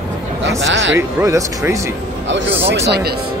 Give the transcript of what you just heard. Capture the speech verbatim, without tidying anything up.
That's bad. Cra- bro, that's crazy. I wish it was always like this.